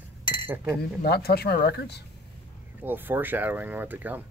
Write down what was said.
Can you not touch my records? A little foreshadowing what to come.